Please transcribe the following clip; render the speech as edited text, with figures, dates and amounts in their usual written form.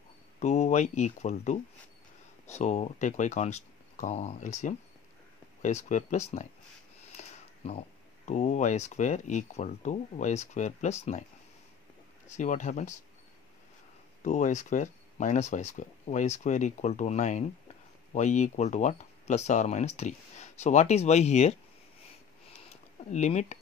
2y equal to, so take y LCM, y square plus 9. Now 2y square equal to y square plus 9. See what happens? 2y square minus y square, y square equal to 9, y equal to what? Plus or minus 3. So what is y here? Limit.